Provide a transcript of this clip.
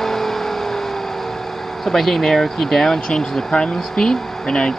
So by hitting the arrow key down, changes the priming speed. Right now you